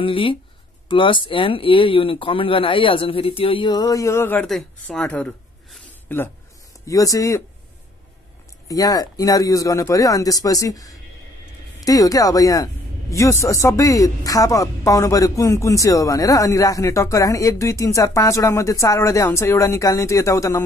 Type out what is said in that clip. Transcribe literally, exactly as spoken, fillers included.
Only plus NA यो नि comment गर्न आइहाल्छन् फेरि त्यो यो यो गर्दै स्वाटहरू। ल, यो चाहिँ यहाँ यिनीहरू युज गर्नु पर्यो। अनि त्यसपछि त्यही हो क्या, अब यहाँ यो सबै थाहा पाउनु पर्यो कुन कुन चाहिँ हो भनेर, अनि राख्ने, टक्क राख्ने। एक दुई तिन चार पाँचवटा मध्ये चारवटा दिए हुन्छ, एउटा निकाल्ने, त्यो यताउता नम्बर।